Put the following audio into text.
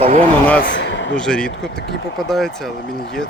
Салон у нас дуже рідко такий попадається, але він є.